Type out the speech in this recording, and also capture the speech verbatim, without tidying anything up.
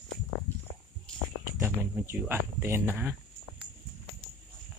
Kita menuju antena.